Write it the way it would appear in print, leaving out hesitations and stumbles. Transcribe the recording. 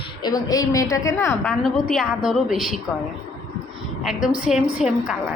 এবং এই মেয়েটাকে না বান্নবতী আদরও বেশি করে, একদম same same colour.